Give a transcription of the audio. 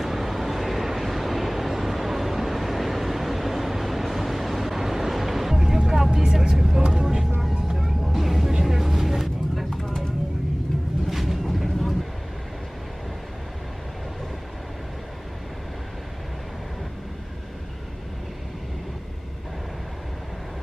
Glück gehabt, dieser Zug nur Durchfahrt.